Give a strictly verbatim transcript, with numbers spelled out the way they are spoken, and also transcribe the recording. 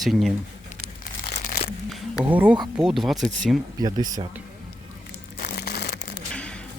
Ціні. Горох по двадцять сім п'ятдесят.